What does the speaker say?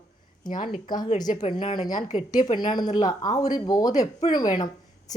ഞാൻ നിക്കാഹ് കഴിച്ച പെണ്ണാണ്, ഞാൻ കെട്ടിയ പെണ്ണാണെന്നുള്ള ആ ഒരു ബോധം എപ്പോഴും വേണം.